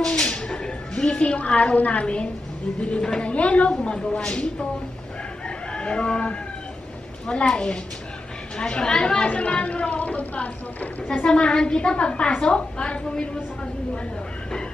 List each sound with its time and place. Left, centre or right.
0.0 s a sound: centre
2.8 s a woman's voice: centre
5.7 s a woman's voice: centre
11.2 s a woman's voice: centre